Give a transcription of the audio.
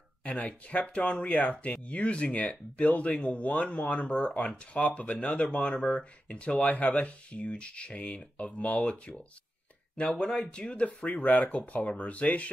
And I kept on reacting, using it, building one monomer on top of another monomer until I have a huge chain of molecules. Now, when I do the free radical polymerization,